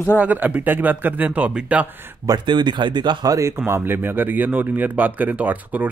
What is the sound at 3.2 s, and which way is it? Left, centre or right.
Speech, right.